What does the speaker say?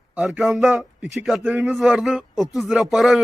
Arkanda iki kat evimiz vardı. 30 lira para.